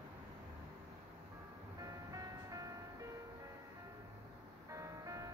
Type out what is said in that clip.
(no speech)